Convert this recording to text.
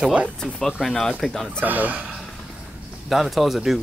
To what? To fuck right now. I picked Donatello. Donatello's a dude.